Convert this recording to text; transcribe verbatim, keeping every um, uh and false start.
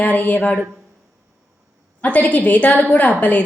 తయారయ్యేవాడు. అతడికి వేదాలు కూడా అబ్బలేదు.